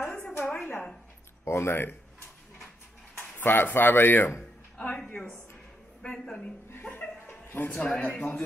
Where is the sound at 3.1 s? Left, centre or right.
Left.